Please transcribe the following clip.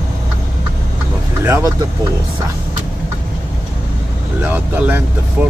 В лявата полоса. Лявата лента.